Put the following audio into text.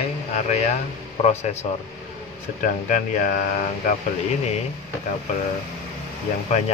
area prosesor. Sedangkan yang kabel ini, kabel yang banyak.